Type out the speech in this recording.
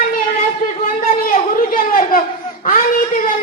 व्यासपीठ, वंदनीय गुरुजन वर्ग आणि इथे.